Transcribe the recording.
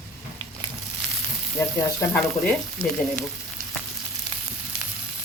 এবার পেঁয়াজটা ভালো করে ভেজে নেব।